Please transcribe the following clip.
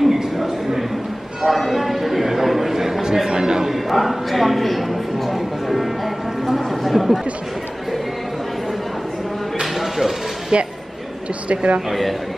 We'll find out. Sure. Yep, just stick it on. Oh yeah.